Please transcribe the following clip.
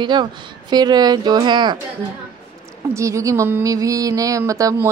जब फिर जो है जीजू की मम्मी भी ने मतलब।